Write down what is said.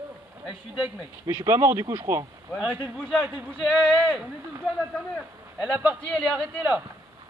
Eh, je suis deg, mec. Mais je suis pas mort du coup, je crois. Ouais, arrêtez de bouger, arrêtez de bouger. Hey, hey. On est 2 secondes à ta mère. Eh, la partie, elle est arrêtée là.